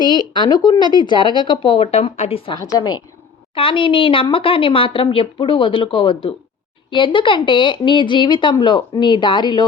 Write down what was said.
అనుకున్నది జరగకపోవటం అది సహజమే. కానీ నీ నమ్మకాన్ని మాత్రం ఎప్పుడూ వదులుకోవద్దు. ఎందుకంటే నీ జీవితంలో, నీ దారిలో.